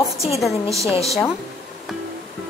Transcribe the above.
Of ചെയ്തതിന് ശേഷം.